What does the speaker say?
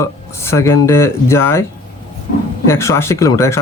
সেকেন্ডে যায় 180 কিলোমিটার।